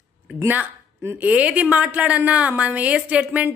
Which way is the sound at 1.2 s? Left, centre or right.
Right.